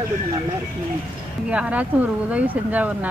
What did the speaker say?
கொஞ்சம் நல்லா இருக்குமே. யாராச்சும் ஒரு உதவி செஞ்சால் ஒரு.